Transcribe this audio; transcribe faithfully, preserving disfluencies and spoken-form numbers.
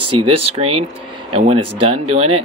See this screen, and when it's done doing it,